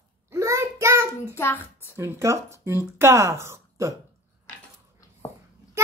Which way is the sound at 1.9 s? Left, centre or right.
Right.